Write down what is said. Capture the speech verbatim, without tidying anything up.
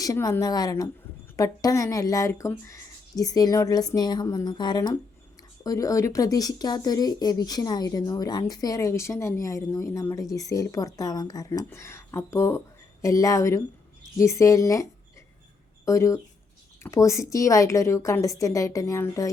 വന്ന കാരണം പെട്ടെന്ന് തന്നെ എല്ലാവർക്കും ജിസേലിനോടുള്ള സ്നേഹം വന്നു. കാരണം ഒരു ഒരു പ്രതീക്ഷിക്കാത്തൊരു എവിക്ഷനായിരുന്നു, ഒരു അൺഫെയർ എവിക്ഷൻ തന്നെയായിരുന്നു ഈ നമ്മുടെ ജിസേൽ പുറത്താവാൻ കാരണം. അപ്പോൾ എല്ലാവരും ജിസേലിനെ ഒരു പോസിറ്റീവായിട്ടുള്ളൊരു കണ്ടസ്റ്റൻ്റായിട്ട് തന്നെയാണ് കേട്ടോ.